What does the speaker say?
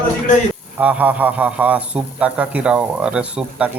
हा हा हा हा हा, सूप टाका की राव. अरे, सूप टाकलं.